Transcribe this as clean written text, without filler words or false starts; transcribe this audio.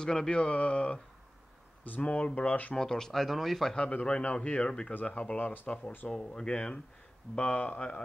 Gonna be a small brush motors. I don't know if I have it right now here because I have a lot of stuff also again, but